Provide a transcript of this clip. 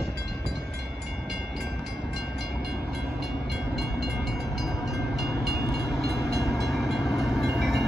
(no speech)